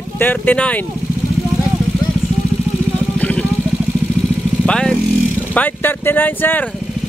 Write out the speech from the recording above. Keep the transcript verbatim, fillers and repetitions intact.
thirty-nine. Five, five thirty-nine, sir.